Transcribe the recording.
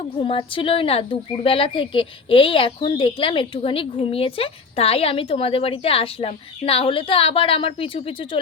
ঘুমাচ্ছিলই না দুপুরবেলা থেকে, এই এখন দেখলাম একটুখানি ঘুমিয়েছে, তাই আমি তোমাদের বাড়িতে আসলাম। না হলে তো আবার আমার পিছু পিছু চলে।